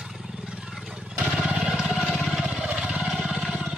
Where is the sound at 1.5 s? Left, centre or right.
Centre.